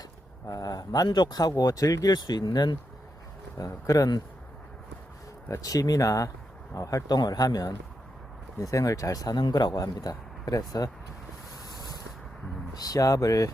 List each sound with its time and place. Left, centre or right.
0.4 s a man's voice: left
3.6 s speech: left
5.5 s a man's voice: left
8.6 s a man's voice: left
12.7 s speech: left